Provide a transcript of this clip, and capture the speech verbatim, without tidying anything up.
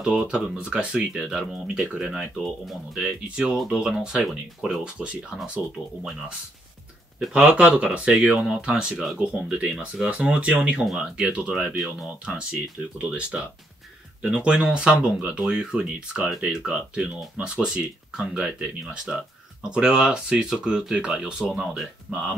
と多分難しすぎて誰も見てくれないと思うので、一応動画の最後にこれを少し話そうと思います。で、パワーカードから制御用の端子がごほん出ていますが、そのうちのにほんはゲートドライブ用の端子ということでした。で、残りのさんぼんがどういう風に使われているかというのを、まあ、少し考えてみました。まあ、これは推測というか予想なので、まあ、あ